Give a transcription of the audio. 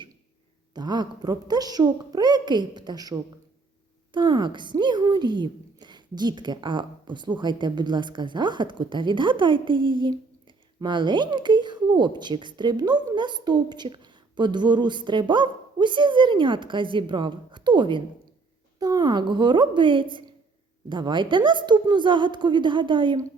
Так, про пташок. Про який пташок? Так, снігурів. Дітки, а послухайте, будь ласка, загадку та відгадайте її. Маленький хлопчик стрибнув на стовпчик, по двору стрибав, усі зернятка зібрав. Хто він? Так, горобець. Давайте наступну загадку відгадаємо.